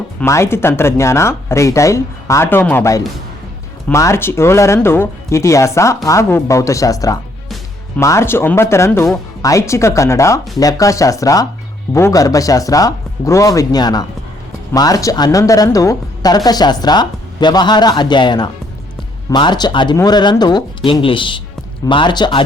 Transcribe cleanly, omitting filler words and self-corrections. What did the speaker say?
ಮಾಹಿತಿ ತಂತ್ರಜ್ಞಾನ, retail, automobile. March 7ರಂದು ಇತಿಹಾಸ ಹಾಗೂ ಭೌತಶಾಸ್ತ್ರ. ಮಾರ್ಚ್ 9ರಂದು ಐಚ್ಛಿಕ ಕನ್ನಡ, ಲೆಕ್ಕಶಾಸ್ತ್ರ, ಭೂಗರ್ಭಶಾಸ್ತ್ರ, ಗೃಹ ವಿಜ್ಞಾನ. ಮಾರ್ಚ್ 11ರಂದು ತರ್ಕಶಾಸ್ತ್ರ, ವ್ಯವಹಾರ ಅಧ್ಯಯನ. March 13ರಂದು English. ಮಾರ್ಚ್.